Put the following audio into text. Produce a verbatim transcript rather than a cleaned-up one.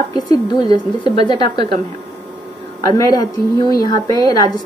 आप किसी दूर, जैसे बजट आपका कम है और मैं रहती हूँ यहाँ पे राजस्थान।